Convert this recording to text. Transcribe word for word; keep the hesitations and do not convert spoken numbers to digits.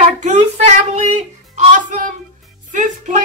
Got Goose Family, awesome. Sis Play.